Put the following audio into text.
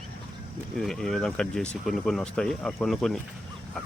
ఈ విధంగా కట్ చేసి కొన్ని కొన్ని వస్తాయి. ఆ కొన్ని కొన్ని.